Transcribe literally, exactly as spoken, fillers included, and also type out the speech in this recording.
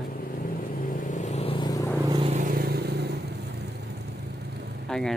Hai ngày.